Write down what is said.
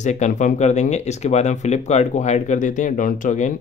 इसे कंफर्म कर देंगे। इसके बाद हम फ्लिपकार्ट को हाइड कर देते हैं, don't show again.